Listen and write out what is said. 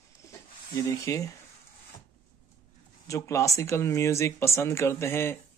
ये देखिए, जो क्लासिकल म्यूज़िक पसंद करते हैं।